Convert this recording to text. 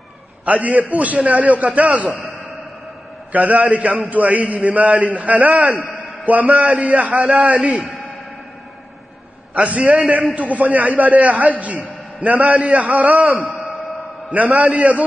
Ajiepushe na aliyokatazwa. Kadhalika mtu ahiji bimalin halal, kwa mali ya halali. Asiende mtu kufanya ibada ya haji na mali ya haram na mali ya.